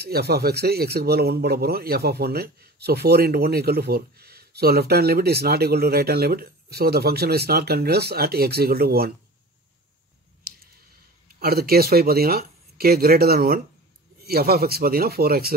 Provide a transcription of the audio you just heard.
F of X, எக்ஸுக்கு பதிலாக one போட போகிறோம், F of ஒன்று. So 4 into 1 equal to 4. So left hand limit is not equal to right hand limit. So the function is not continuous at x equal to 1. அடுத்து case five பார்த்தீங்கன்னா, k greater than 1, f of x பார்த்தீங்கன்னா four X.